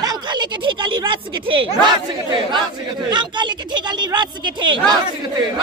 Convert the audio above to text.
Tangka le kethe kali, rat si kethe. Rat si kethe, rat si kethe. Tangka le kethe kali, rat si kethe. Rat si kethe.